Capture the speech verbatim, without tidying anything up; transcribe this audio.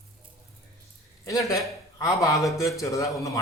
എന്നിട്ട് ആ ഭാഗത്ത് ചെറുത ഒന്ന്.